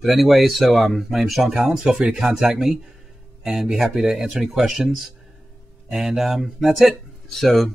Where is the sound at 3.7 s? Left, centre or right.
Centre.